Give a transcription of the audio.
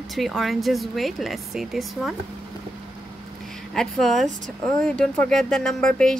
Three oranges weight. Let's see this one. At first, oh, don't forget the number page.